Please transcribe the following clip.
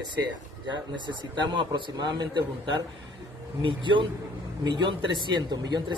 Sea. Ya necesitamos aproximadamente juntar 1.300.000.